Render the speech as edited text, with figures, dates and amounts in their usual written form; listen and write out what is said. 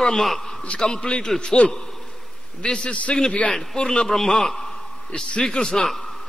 Brahma is completely full. This is significant. Purna Brahma is Sri Krishna.